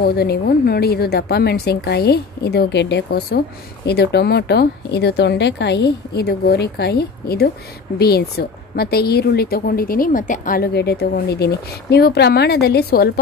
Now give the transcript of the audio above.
ಹೌದು, ನೀವು ನೋಡಿ, ಇದು ದಪ್ಪ ಮೆಣಸಿನ್ಕಾಯಿ, ಇದು ಗೆಡ್ಡೆಕೋಸು, ಇದು ಟೊಮೊಟೊ, ಇದು ತೊಂಡೆಕಾಯಿ, ಇದು ಗೋರಿಕಾಯಿ, ಇದು ಬೀನ್ಸು, ಮತ್ತು ಈರುಳ್ಳಿ ತೊಗೊಂಡಿದ್ದೀನಿ, ಮತ್ತು ಆಲೂಗೆಡ್ಡೆ ತೊಗೊಂಡಿದ್ದೀನಿ. ನೀವು ಪ್ರಮಾಣದಲ್ಲಿ ಸ್ವಲ್ಪ.